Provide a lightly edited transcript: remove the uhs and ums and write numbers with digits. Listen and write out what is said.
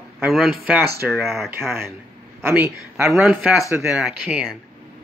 I run faster than I can. I mean, I run faster than I can.